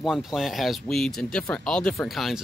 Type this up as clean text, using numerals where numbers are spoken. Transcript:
One plant has weeds and all different kinds of